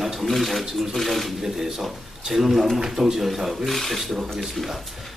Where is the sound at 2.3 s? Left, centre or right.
Centre.